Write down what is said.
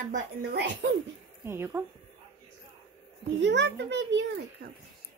But in the way. Here you go. You want the baby Yoda cup?